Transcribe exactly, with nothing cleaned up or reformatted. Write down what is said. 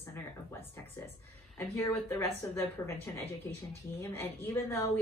Center of West Texas. I'm here with the rest of the prevention education team, and even though we